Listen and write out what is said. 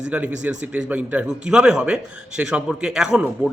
Physical efficiency test বা interview কীভাবে হবে সেই সম্পর্কে এখনও বোর্ড।